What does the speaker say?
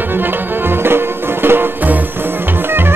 (no speech)